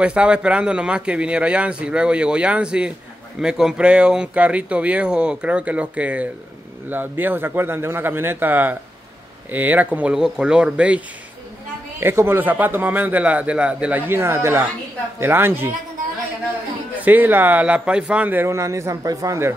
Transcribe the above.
Estaba esperando nomás que viniera Yancy. Luego llegó Yancy. Me compré un carrito viejo. Creo que los viejos se acuerdan de una camioneta. Era como el color beige. Es como los zapatos más o menos de la Gina, de la Angie. Sí, la Pathfinder, una Nissan Pathfinder.